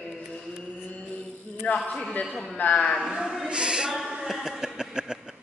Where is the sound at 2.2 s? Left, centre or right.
Centre.